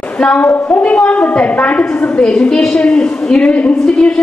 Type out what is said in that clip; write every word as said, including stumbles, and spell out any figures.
Now, moving on with the advantages of the education institution.